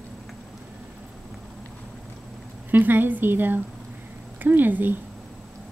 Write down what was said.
Hi, Zito. Come here, Z.